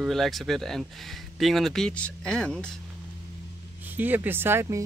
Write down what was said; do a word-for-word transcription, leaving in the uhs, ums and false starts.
Relax a bit and being on the beach. And here beside me.